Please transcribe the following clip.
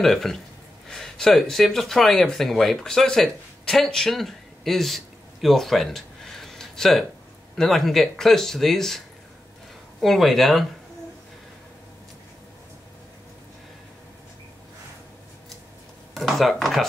And open. So, see, I'm just prying everything away because, like I said, tension is your friend. So, then I can get close to these all the way down and start cutting.